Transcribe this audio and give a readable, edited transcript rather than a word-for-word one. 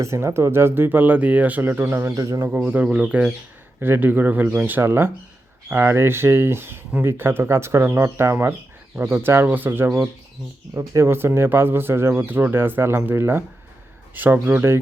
না, তো জাস্ট দুই পাল্লা দিয়ে আসলে টুর্নামেন্টের জন্য কবুতরগুলোকে রেডি করে ফেলবো ইনশাআল্লাহ। আর এই সেই বিখ্যাত কাজ করার নটটা আমার গত 4 বছর যাবৎ, এবছর নিয়ে 5 বছর যাবৎ রোডে আছে আলহামদুলিল্লাহ। সব রোডেই।